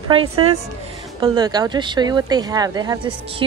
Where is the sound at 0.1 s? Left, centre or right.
Centre.